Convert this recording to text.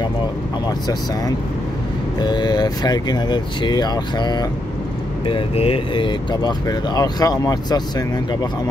Amortizasiyanın fərqi nədədir ki, arxa belədir, qabaq belədir. Arxa amortizasiya ilə qabaq.